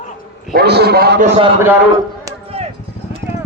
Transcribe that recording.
కొలుసు పార్థసారథి గారు.